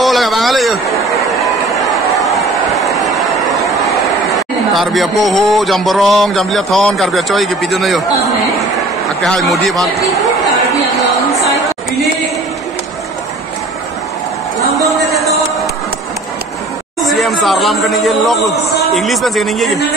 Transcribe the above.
Lake bang ale yo. Karbi apoho, jamborong, jambili athon, Karbi achoi kepidun yo. Ake hai Modi aphan. CM sir alam kaningje lok lo. English pen si kaningje ke.